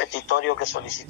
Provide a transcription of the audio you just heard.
Petitorio que solicitó.